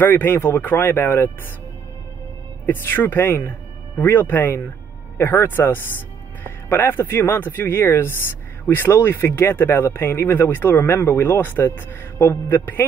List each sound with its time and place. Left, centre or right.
0.0 s speech: left
2.6 s speech: left